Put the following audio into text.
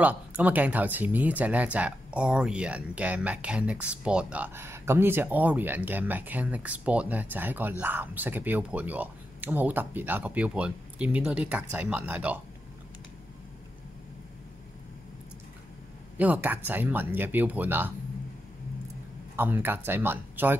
啦，咁啊鏡頭前面呢隻咧就係 Orient 嘅 Mechanic Sport 啊。咁呢隻 Orient 嘅 Mechanic Sport 咧就係一個藍色嘅錶盤喎。咁好特別啊個錶盤，見唔見到啲格仔紋喺度？一個格仔紋嘅錶盤啊，暗格仔紋，再。